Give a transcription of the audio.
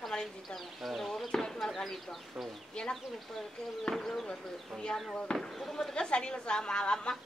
மனைவி ஒரு லட்சம் ரூபாய்க்கு மேலே காலிட்டோம். எனக்கு 30 வருது, முடியாமல் வருது. குடும்பத்துக்கே சரியில்லை சார். அம்மா.